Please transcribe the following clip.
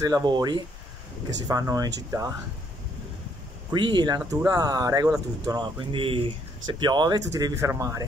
Lavori che si fanno in città. Qui la natura regola tutto, no? Quindi se piove tu ti devi fermare.